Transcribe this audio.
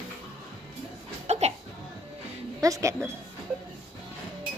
Okay, let's get this.